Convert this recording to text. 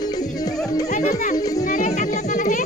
नारळ टाकलं का हे?